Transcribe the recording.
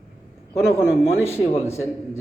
কোনো কোনো মনীষী বলছেন।